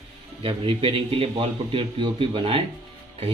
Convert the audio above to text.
जब रिपेयरिंग के लिए वॉल पुट्टी और पीओपी बनाए, कहीं।